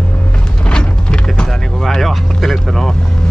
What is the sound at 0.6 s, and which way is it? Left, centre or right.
Music, centre.